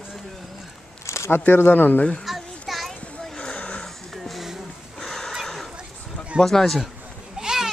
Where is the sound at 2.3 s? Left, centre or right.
Centre.